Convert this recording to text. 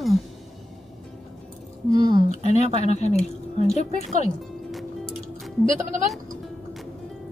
Ini apa enaknya nih? Nanti pickling. Udah teman-teman.